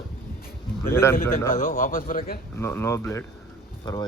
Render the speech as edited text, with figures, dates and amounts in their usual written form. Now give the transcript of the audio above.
Blade ಅನ್ಕೊಂಡು. ಅದು ವಾಪಸ್ ಬರೋಕೆ. No, no blade, ಪರವಾಗಿಲ್ಲ.